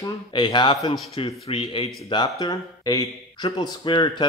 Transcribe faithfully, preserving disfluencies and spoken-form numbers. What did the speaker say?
A half inch to three eighths adapter, a triple square ten.